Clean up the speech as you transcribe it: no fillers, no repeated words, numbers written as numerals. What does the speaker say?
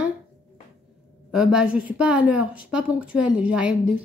Bah, je suis pas à l'heure, je suis pas ponctuelle. J'arrive des